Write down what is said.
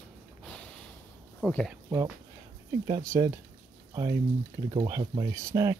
Okay, well, I think that said, I'm going to go have my snack.